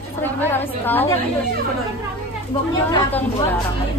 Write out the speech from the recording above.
Sering rame sekali. Belakang orang.